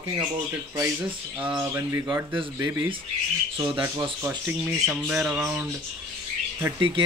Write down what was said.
Talking about it prices, when we got these babies, so that was costing me somewhere around 30K.